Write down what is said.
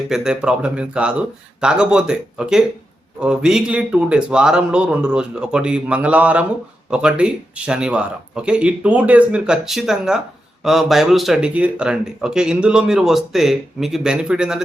పెద్ద ప్రాబ్లం ఏం కాదు. కాకపోతే okay, weekly 2 days, వారంలో 2 రోజులు, ఒకటి మంగళవారము, ఒకటి శనివారం. ఓకే, ఈ 2 డేస్ మీరు ఖచ్చితంగా బైబిల్ స్టడీకి రండి. ఓకే, ఇందులో మీరు వస్తే మీకు బెనిఫిట్ ఏంటంటే